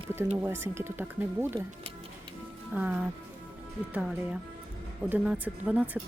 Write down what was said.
Купити новесенькі, то так не буде. Італія. 11, 12.